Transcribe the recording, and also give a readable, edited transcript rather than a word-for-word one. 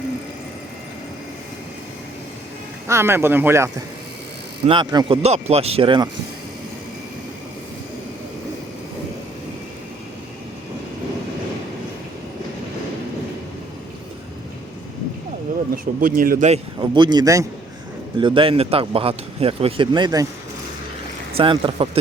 А ми будемо гуляти в напрямку до площі Ринок. Видно, що в будній день людей не так багато, як в вихідний день. Центр фактично.